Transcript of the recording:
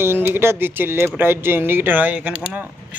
indicator দিচ্ছে, left right যে indicator হয়, এখানে কোনো